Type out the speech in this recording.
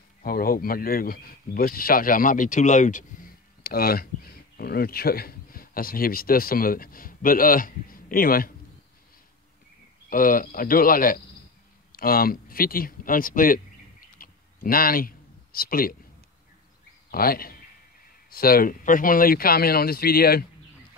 I would hope my bust the shots out. Might be two loads. I don't know, truck. That's some heavy stuff, some of it. But anyway, I do it like that. 50 unsplit, 90 split. All right. So first one to leave a comment on this video.